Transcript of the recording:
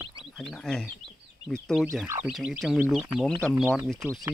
អាចដាក់ឯងវាទូចទូចចង្អៀតចឹងមានលូកមុំតែមាត់វាចូលស៊ី។